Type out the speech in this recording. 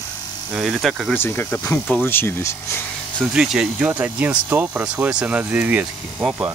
Или так, как говорится, они как-то получились. Смотрите, идет один столб, расходится на две ветки. Опа.